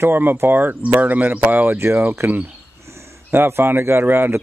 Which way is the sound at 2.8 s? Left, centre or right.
Right.